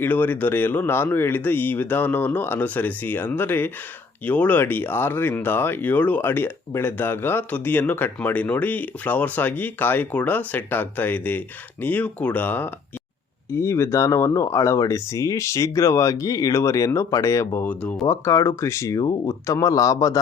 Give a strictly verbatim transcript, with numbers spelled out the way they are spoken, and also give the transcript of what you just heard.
ಇಳುವರಿ ದೊರೆಯಲು ನಾನು ಹೇಳಿದ ಈ ವಿಧಾನವನ್ನು ಅನುಸರಿಸಿ. ಅಂದರೆ ಏಳು ಅಡಿ, ಆರರಿಂದ ಏಳು ಅಡಿ ಬೆಳೆದಾಗ ತುದಿಯನ್ನು ಕಟ್ ಮಾಡಿ ನೋಡಿ, ಫ್ಲವರ್ಸ್ ಆಗಿ ಕಾಯಿ ಕೂಡ ಸೆಟ್ ಆಗ್ತಾ ಇದೆ. ನೀವು ಕೂಡ ಈ ವಿಧಾನವನ್ನು ಅಳವಡಿಸಿ ಶೀಘ್ರವಾಗಿ ಇಳುವರಿಯನ್ನು ಪಡೆಯಬಹುದು. ಅವಕಾಡೊ ಕೃಷಿಯು ಉತ್ತಮ ಲಾಭದಾಯಕ.